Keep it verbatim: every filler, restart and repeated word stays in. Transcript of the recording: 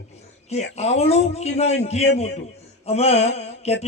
કે આવડું કે ના એનથી મોટું. અમે કેપી.